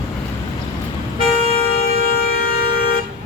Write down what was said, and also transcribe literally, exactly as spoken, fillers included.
(no speech)